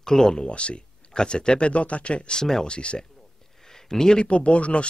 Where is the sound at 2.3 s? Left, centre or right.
Centre.